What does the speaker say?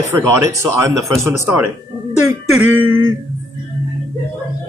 Forgot it, so I'm the first one to start it.